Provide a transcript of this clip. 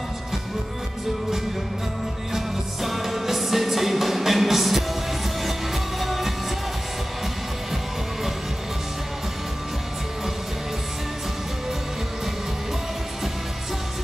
Rooms that we don't know on the other side of the city. In the stillness of the morning,